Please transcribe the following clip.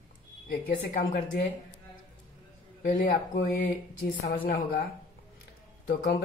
ये कैसे काम करती है पहले आपको ये चीज़ समझना होगा। तो।